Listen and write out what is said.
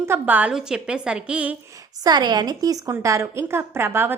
ఇంకా బాలు చెప్పేసరికి సరే అని తీసుకుంటారు. ఇంకా ప్రభావతి.